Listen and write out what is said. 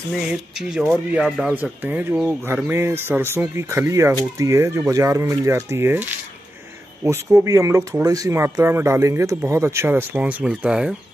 इसमें एक चीज़ और भी आप डाल सकते हैं, जो घर में सरसों की खलियाँ होती है जो बाज़ार में मिल जाती है, उसको भी हम लोग थोड़ी सी मात्रा में डालेंगे तो बहुत अच्छा रिस्पॉन्स मिलता है।